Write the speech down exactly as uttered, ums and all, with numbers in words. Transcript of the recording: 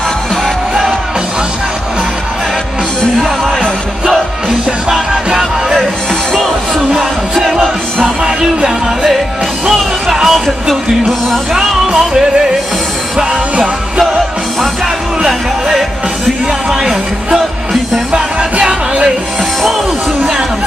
Siapa yang kentut ditembak Raja Maling. Musuhnya sewa, nama juga maling. Mulut bau kentut di belakang ngomong bere. Bang kentut, maka gulang galing. Siapa yang kentut ditembak Raja Maling. Musuhnya.